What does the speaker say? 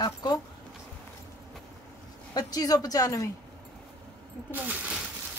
आपको 2595।